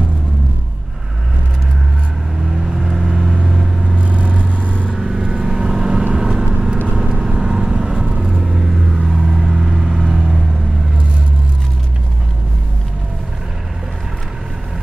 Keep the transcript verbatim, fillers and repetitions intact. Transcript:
(no speech)